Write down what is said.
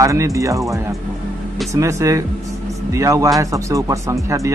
सारणी दिया हुआ है आपको, इसमें से दिया हुआ है सबसे ऊपर संख्या दिया।